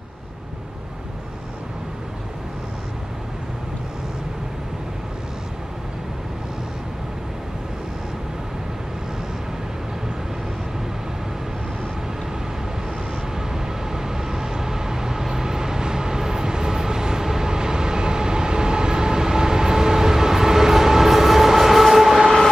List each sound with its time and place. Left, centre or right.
13.9 s vehicle: centre